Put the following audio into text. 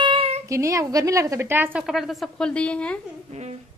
कि नहीं आपको गर्मी लग रहा था बेटा? सब कपड़ा तो सब खोल दिए हैं।